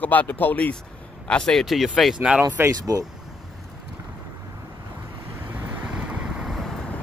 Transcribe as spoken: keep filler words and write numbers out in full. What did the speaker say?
About the police, I say it to your face, not on Facebook.